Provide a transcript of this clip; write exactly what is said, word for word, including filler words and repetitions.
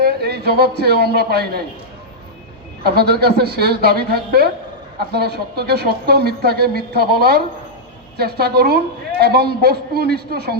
এই জবাব চেয়েও আমরা পাই নাই। আপনাদের কাছে শেষ দাবি থাকবে, আপনারা সত্যকে সত্য, মিথ্যাকে মিথ্যা বলার চেষ্টা করুন এবং বস্তুনিষ্ঠ।